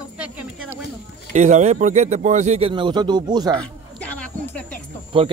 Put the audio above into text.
Usted que me queda bueno. ¿Y sabés por qué te puedo decir que me gustó tu pupusa? Ya va con un pretexto. Porque